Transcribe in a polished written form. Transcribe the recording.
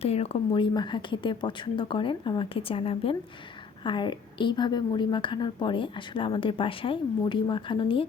এরকম মুড়ি মাখা খেতে পছন্দ করেন আমাকে জানাবেন। আর এইভাবে মুড়ি মাখানোর পরে আসলে আমাদের বাসায় মুড়ি মাখানো নিয়ে।